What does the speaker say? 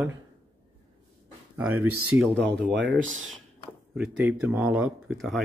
I resealed all the wires, retaped them all up with a high